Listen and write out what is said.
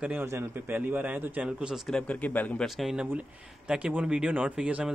करें और चैनल पे पहली बार आए तो चैनल को सब्सक्राइब करके bell icon press करना ना भूलें ताकि वो वीडियो नोटिफिकेशन।